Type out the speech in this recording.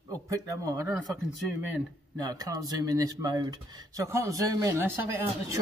I'll pick them up. I don't know if I can zoom in. No, I can't zoom in this mode. So I can't zoom in. Let's have it out of the truck.